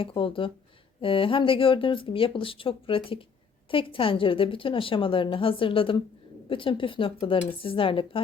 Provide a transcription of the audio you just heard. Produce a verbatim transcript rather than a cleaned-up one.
Oldu. Hem de gördüğünüz gibi yapılışı çok pratik. Tek tencerede bütün aşamalarını hazırladım. Bütün püf noktalarını sizlerle paylaştım.